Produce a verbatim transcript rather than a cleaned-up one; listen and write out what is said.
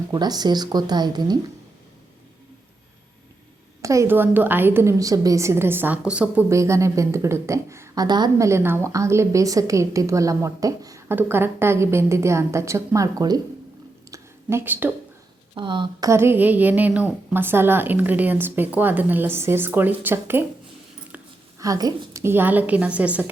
ಕೂಡ ಸೇರಿಸ್ಕೋತಾ ಇದ್ದೀನಿ. ಇದು ಒಂದು ಐದು ನಿಮಿಷ ಬೇಯಿಸಿದರೆ ಸಾಕು, ಸೊಪ್ಪು ಬೇಗನೆ ಬೆಂದುಬಿಡುತ್ತೆ. ಅದಾದಮೇಲೆ ನಾವು ಆಗಲೇ ಬೇಯಿಸೋಕ್ಕೆ ಇಟ್ಟಿದ್ವಲ್ಲ ಮೊಟ್ಟೆ, ಅದು ಕರೆಕ್ಟಾಗಿ ಬೆಂದಿದೆಯಾ ಅಂತ ಚೆಕ್ ಮಾಡ್ಕೊಳ್ಳಿ. ನೆಕ್ಸ್ಟು ಕರಿಗೆ ಏನೇನು ಮಸಾಲ ಇಂಗ್ರೀಡಿಯೆಂಟ್ಸ್ ಬೇಕೋ ಅದನ್ನೆಲ್ಲ ಸೇರಿಸ್ಕೊಳ್ಳಿ. ಚಕ್ಕೆ ಹಾಗೆ ಯಾಲಕ್ಕಿನ ಸೇರ್ಸೋಕ್ಕೆ.